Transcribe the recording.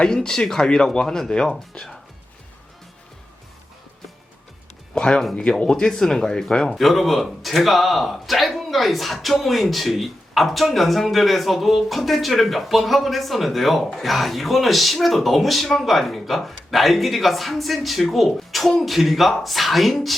4인치 가위라고 하는데요. 자, 과연 이게 어디에 쓰는 가위일까요? 여러분, 제가 짧은 가위 4.5인치 앞전 영상들에서도 컨텐츠를 몇 번 하곤 했었는데요. 야, 이거는 심해도 너무 심한 거 아닙니까? 날 길이가 3cm고 총 길이가 4인치.